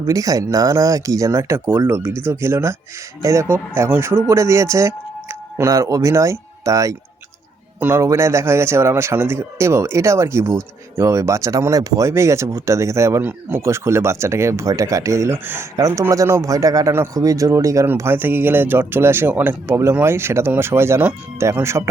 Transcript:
বিড়ি খায়? না না, কি যেন একটা করলো, বিড়ি তো খেলো না। এই দেখো এখন শুরু করে দিয়েছে ওনার অভিনয়। তাই ওনার অভিনয় দেখা হয়ে গেছে। এবার আমরা সামনের দিকে, এ বাবা এটা আবার কি ভূত? এভাবে বাচ্চাটা মনে হয় ভয় পেয়ে গেছে ভূতটা দেখে, তাই আবার মুখোশ খুলে বাচ্চাটাকে ভয়টা কাটিয়ে দিল। কারণ তোমরা জানো ভয়টা কাটানো খুবই জরুরি, কারণ ভয় থেকে গেলে জ্বর চলে আসে, অনেক প্রবলেম হয়, সেটা তোমরা সবাই জানো। তো এখন সবটা।